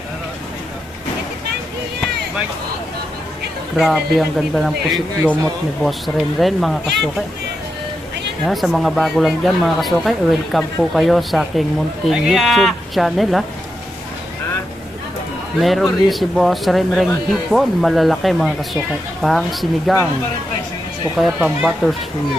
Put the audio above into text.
Grabe ang ganda ng pusit lumot ni Boss Renren, mga kasuke. Yan, sa mga bago lang dyan, mga kasuke, welcome po kayo sa aking munting YouTube channel ha. Meron din si Boss Renren hipon, malalaki, mga kasuke, pang sinigang o kaya pang butter.